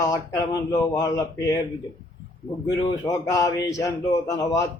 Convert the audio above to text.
ఆ క్రమంలో వాళ్ళ పేర్లు ముగ్గురు శోకావేశంలో తన.